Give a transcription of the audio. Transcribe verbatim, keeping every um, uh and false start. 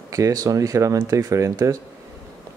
Que son ligeramente diferentes.